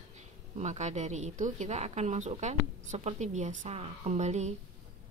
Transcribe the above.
Maka dari itu kita akan masukkan seperti biasa kembali.